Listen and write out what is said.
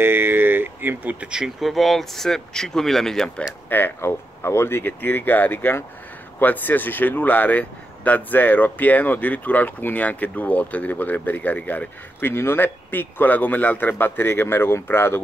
Input 5 volts, 5000 mAh. Oh, vuol dire che ti ricarica qualsiasi cellulare da 0 a pieno, addirittura alcuni anche due volte te li potrebbe ricaricare. Quindi non è piccola come le altre batterie che mi ero comprato.